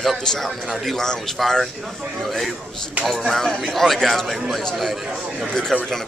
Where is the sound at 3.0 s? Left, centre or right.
Centre.